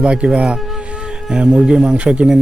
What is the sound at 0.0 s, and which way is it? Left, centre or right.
Speech, right.